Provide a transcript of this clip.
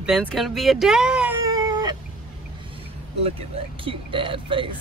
Ben's gonna be a dad. Look at that cute dad face.